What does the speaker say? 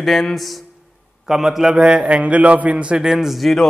का मतलब है angle of incidence zero.